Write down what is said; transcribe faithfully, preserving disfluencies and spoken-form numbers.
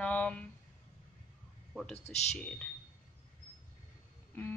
Um, what is the shade?